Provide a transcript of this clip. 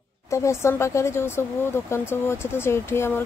ତ ଫ୍ୟାସନ୍ ପାଖରେ ଯେଉଁ ସବୁ ଦୋକାନ ସବୁ ଅଛି, ତ ସେଇଠି ଆମର।